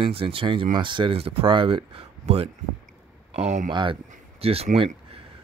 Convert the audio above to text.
And changing my settings to private, but I just went.